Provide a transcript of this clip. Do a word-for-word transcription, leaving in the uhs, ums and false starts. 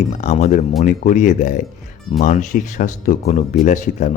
আমাদের মনে করিয়ে দেয়, মানসিক স্বাস্থ্য কোনো বিলাসিতা।